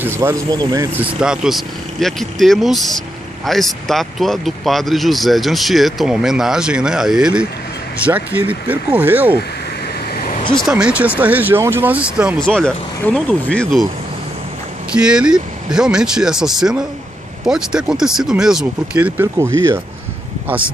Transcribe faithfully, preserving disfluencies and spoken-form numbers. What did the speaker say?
Vários monumentos, estátuas, e aqui temos a estátua do Padre José de Anchieta, uma homenagem, né, a ele, já que ele percorreu justamente esta região onde nós estamos. Olha, eu não duvido que ele realmente, essa cena pode ter acontecido mesmo, porque ele percorria as